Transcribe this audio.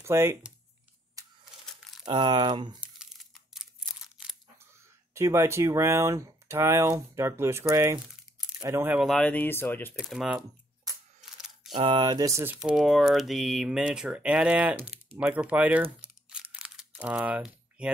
Plate. 2x2 round tile, dark bluish gray. I don't have a lot of these, so I just picked them up. This is for the miniature AT-AT Microfighter. He